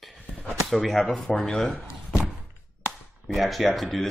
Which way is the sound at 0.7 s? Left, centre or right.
Centre.